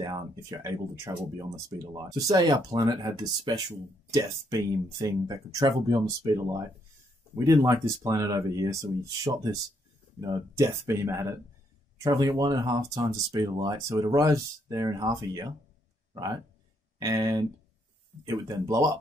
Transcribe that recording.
Down if you're able to travel beyond the speed of light. So say our planet had this special death beam thing that could travel beyond the speed of light. We didn't like this planet over here, so we shot this, death beam at it, traveling at 1.5 times the speed of light. So it arrives there in half a year, right? And it would then blow up.